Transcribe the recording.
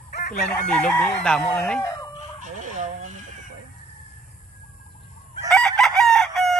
Pila na kabilog eh, damo lang eh.